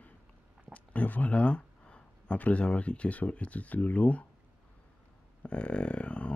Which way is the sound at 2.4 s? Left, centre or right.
Left.